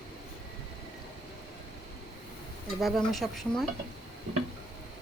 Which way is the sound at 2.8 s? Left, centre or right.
Centre.